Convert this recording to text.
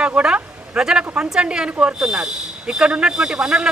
కూడా ప్రజలకు పంచండి అని కోరుతున్నారు. ఇక్కడ ఉన్నటువంటి వనరుల.